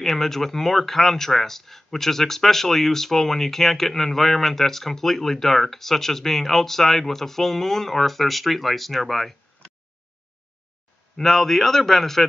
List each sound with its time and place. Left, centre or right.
0.0 s speech: centre
9.6 s a sound: left
11.1 s speech: centre